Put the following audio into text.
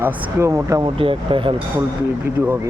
আজকেও মোটামুটি একটা হেল্পফুল ভিডিও হবে।